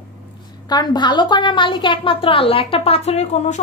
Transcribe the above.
কারণ ভালো করার মালিক একমাত্র আল্লাহ। একটা পাথরের কোনো